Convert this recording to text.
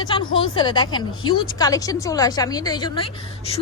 চান হোলসেলে, দেখেন হিউজ কালেকশন চলে আসে। আমি কিন্তু এই জন্যই।